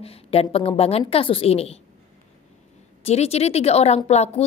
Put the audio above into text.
dan pengembangan kasus ini. Ciri-ciri tiga orang pelaku.